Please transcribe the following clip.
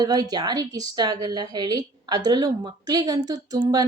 ಯಾರಿಗೆ ಇಷ್ಟ ಆಗಲ್ಲ ಹೇಳಿ? ಅದರಲ್ಲೂ ಮಕ್ಕಳಿಗಂತೂ ತುಂಬಾ.